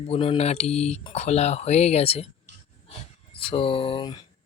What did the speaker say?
সবগুলো নাটই খোলা হয়ে গেছে। সো।